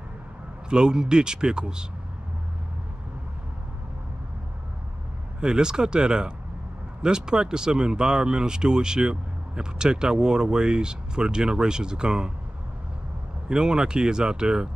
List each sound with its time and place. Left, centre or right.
0.7 s speech: centre
5.4 s speech: centre
13.5 s speech: centre